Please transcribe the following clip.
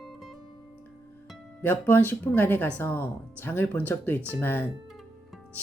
몇 번 식품관에 가서 장을 본 적도 있지만.